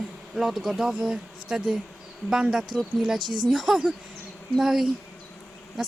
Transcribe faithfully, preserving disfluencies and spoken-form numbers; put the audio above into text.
Lot godowy, wtedy banda trutni leci z nią. No i.